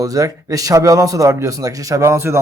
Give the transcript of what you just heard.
Olacak. Ve Xabi Alonso da var biliyorsunuz arkadaşlar. Xabi Alonso'yu da